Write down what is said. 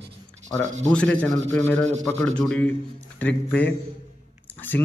और दूसरे चैनल पे मेरा पकड़ जुड़ी ट्रिक पे।